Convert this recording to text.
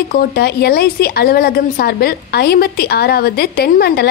கோட்ட LIC அலுவலகம் சார்பில் 56வது தென்மண்டல.